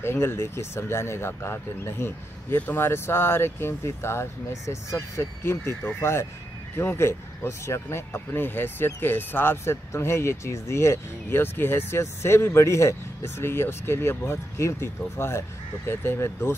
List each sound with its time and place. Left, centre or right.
0.0 s speech: left